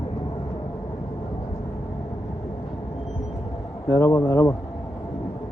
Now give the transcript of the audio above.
Merhaba, merhaba.